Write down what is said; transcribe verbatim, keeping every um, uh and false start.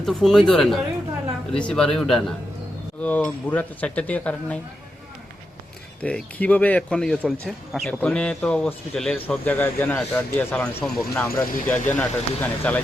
তো ফোনই ধরে না, রিসিভারই উঠায় না। তো বুড়া তো চারটা থেকে কারেন্ট নাই। তো কিভাবে এখন ইয়ে চলছে হাসপাতালে? এখন তো হসপিটালের সব জায়গায় জেনারেটর দিয়ে চালানো সম্ভব না। আমরা দুইটা জেনারেটর দুইখানে চালাই।